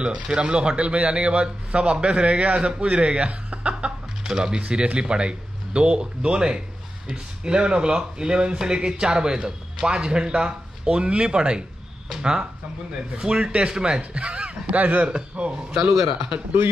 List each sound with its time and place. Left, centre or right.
0.0 s speech: right
4.2 s speech: centre
14.8 s a man's voice: right
15.0 s speech: right